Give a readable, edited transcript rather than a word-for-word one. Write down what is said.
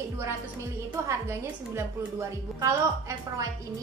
200 ml itu harganya 92.000. Kalau Everwhite ini